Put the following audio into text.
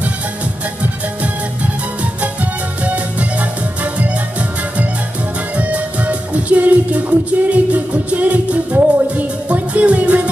Кучерики, кучерики, кучерики мої, поцілуй мене.